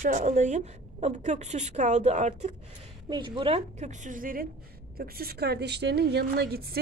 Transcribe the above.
Alayım. Bu köksüz kaldı artık. Mecburen köksüz kardeşlerinin yanına gitsin.